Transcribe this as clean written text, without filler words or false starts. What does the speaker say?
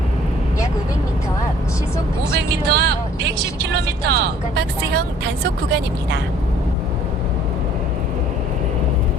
약 500m 앞 시속 500m 앞 110km. 박스형 단속 구간입니다.